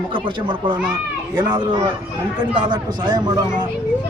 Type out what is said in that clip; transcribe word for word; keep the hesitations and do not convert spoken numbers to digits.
ಮುಖ ಪರಿಚಯ ಮಾಡ್ಕೊಳ್ಳೋಣ, ಏನಾದರೂ ನಮ್ಮ ಕಡೆಯಿಂದ ಆದಷ್ಟು ಸಹಾಯ ಮಾಡೋಣ.